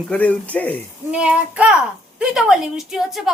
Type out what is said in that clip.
করে উঠে। ন্যাকা, তুই তো বললি বৃষ্টি হচ্ছে।